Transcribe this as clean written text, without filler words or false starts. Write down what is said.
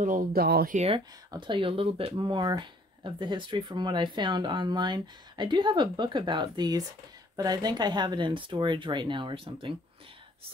Little doll here. I'll tell you a little bit more of the history from what I found online. I do have a book about these, but I think I have it in storage right now or something.